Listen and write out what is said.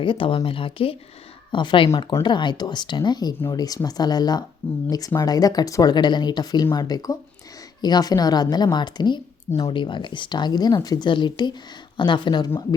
ತವ ಮೇಲೆ ಹಾಕಿ ಫ್ರೈ ಮಾಡಿಕೊಂಡ್ರೆ ಆಯಿತು ಅಷ್ಟೇ. ಈಗ ನೋಡಿ, ಇಷ್ಟು ಮಸಾಲೆ ಎಲ್ಲ ಮಿಕ್ಸ್ ಮಾಡಾಗಿದೆ. ಕಟ್ಸ್ ಒಳಗಡೆ ಎಲ್ಲ ನೀಟಾಗಿ ಫಿಲ್ ಮಾಡಬೇಕು. ಈಗ half an hour ಆದಮೇಲೆ ಮಾಡ್ತೀನಿ ನೋಡಿ. ಇವಾಗ ಇಷ್ಟ ಆಗಿದೆ. ನಾನು ಫ್ರಿಜ್ಜಲ್ಲಿ ಇಟ್ಟು ಒಂದು half an hour.